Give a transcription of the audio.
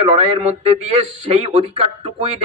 লড়াইয়ের মধ্যে দিয়ে সেই অধিকারটুকুই।